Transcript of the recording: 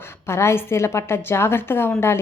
పరాయి స్త్రీల పట్ల జాగ్రత్తగా ఉండాలి.